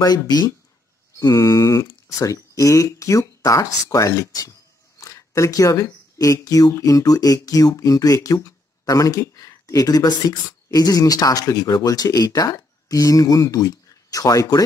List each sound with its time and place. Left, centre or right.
0.0 s speech: left
1.2 s speech: left